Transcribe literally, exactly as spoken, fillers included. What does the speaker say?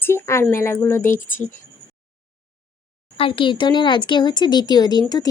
আর মেলাগুলো দেখছি। আর কীর্তনের আজকে হচ্ছে দ্বিতীয় দিন, তো।